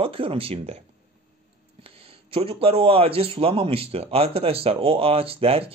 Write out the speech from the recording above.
Bakıyorum şimdi. Çocuklar o ağacı sulamamıştı. Arkadaşlar o ağaç derken